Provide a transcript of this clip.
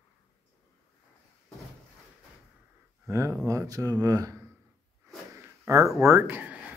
Yeah, lots of artwork.